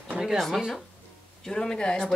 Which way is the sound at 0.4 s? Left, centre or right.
Centre.